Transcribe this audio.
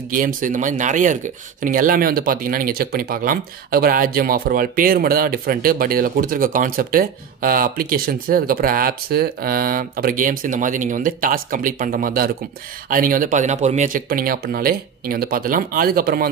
Games இந்த மாதிரி நிறைய இருக்குது. ஸோ நீங்கள் எல்லாமே வந்து பார்த்தீங்கன்னா நீங்கள் செக் பண்ணி பார்க்கலாம். அதுக்கப்புறம் ஆட்ஜெம் ஆஃபர் வால் பேர் மட்டும் தான் டிஃப்ரெண்ட்டு, பட் இதில் கொடுத்துருக்க கான்செப்ட்டு, அப்ளிகேஷன்ஸு, அதுக்கப்புறம் ஆப்ஸு, அப்புறம் கேம்ஸ், இந்த மாதிரி நீங்கள் வந்து டாஸ்க் கம்ப்ளீட் பண்ணுற மாதிரி தான் இருக்கும். அது நீங்கள் வந்து பார்த்தீங்கன்னா பொறுமையாக செக் பண்ணிங்க அப்படின்னாலே நீங்கள் வந்து பார்த்துலாம். அதுக்கப்புறமா.